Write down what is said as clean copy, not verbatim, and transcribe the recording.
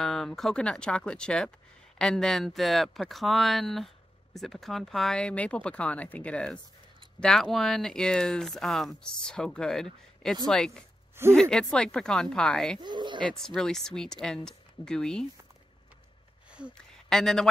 coconut chocolate chip. And then the pecan, is it pecan pie? Maple pecan, I think it is. That one is so good. It's like pecan pie. It's really sweet and gooey. And then the